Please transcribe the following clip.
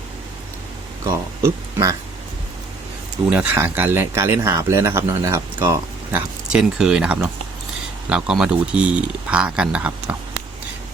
ก็อึ๊บมา ดูแนวทางการเล่นหาไปแล้วนะครับเนาะนะครับ ก็นะครับ เช่นเคยนะครับเนาะ เราก็มาดูที่พระกันนะครับเนาะ